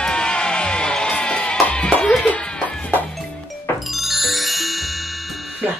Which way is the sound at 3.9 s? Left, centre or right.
Centre.